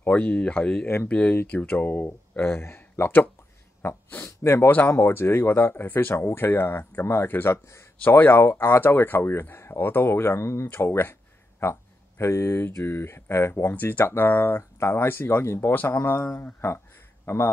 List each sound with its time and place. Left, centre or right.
0.0 s speech: left
2.4 s speech: left
4.6 s speech: left
4.9 s speech: left
8.9 s speech: left
10.8 s speech: left
11.6 s a sound: left
12.7 s speech: left
15.7 s speech: left
16.0 s speech: left